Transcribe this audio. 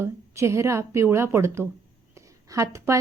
चेहरा पिवळा पडतो, हातपाय.